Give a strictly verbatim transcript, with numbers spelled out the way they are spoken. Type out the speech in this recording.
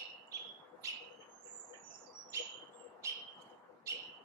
(no speech)